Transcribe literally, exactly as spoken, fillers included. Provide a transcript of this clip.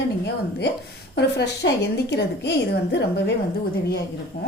நீங்கள் வந்து ஒரு ஃப்ரெஷ்ஷாக எந்திக்கிறதுக்கு இது வந்து ரொம்பவே வந்து உதவியாக இருக்கும்.